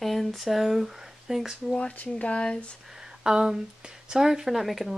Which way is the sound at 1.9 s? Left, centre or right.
Left.